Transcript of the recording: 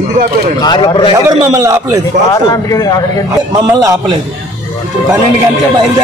ఎవరు మమ్మల్ని ఆపలేదు, మమ్మల్ని ఆపలేదు. ఇప్పుడు 12 గంటల బయలుదేరి.